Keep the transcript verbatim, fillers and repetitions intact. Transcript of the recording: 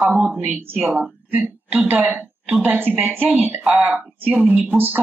Холодное тело. Ты туда, туда тебя тянет, а тело не пускает.